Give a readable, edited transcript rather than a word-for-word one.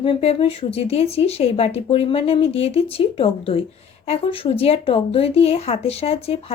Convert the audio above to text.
মেপে আমি সুজি দিয়েছি সেই বাটি পরিমাণে আমি দিয়ে দিচ্ছি টক দই। এখন সুজি আর টক দই দিয়ে হাতের সাহায্যে।